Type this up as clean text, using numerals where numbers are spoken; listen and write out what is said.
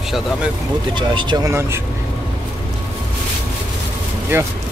Siadamy, buty trzeba ściągnąć. Jo.